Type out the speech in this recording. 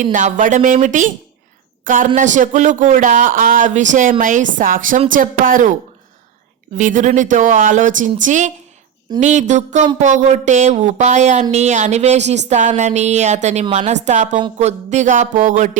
నవ్వడమేమిటి? కర్ణశకులు కూడా ఆ విషయమై సాక్ష్యం చెప్పారు. విదురునితో ఆలోచించి నీ దుఃఖం పోగొట్టే ఉపాయాన్ని అన్వేషిస్తానని అతని మనస్తాపం కొద్దిగా పోగొట్టి.